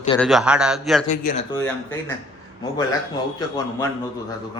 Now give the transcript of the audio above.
અત્યારે જો 11:30 થઈ ગયા ને તોય આમ કહીને મોબાઈલ હાથમાં ઉચકવાનું મન નહોતું થતું.